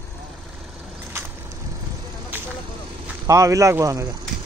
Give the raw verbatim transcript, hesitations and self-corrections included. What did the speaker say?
విల్లాకు పోదాం ఇక.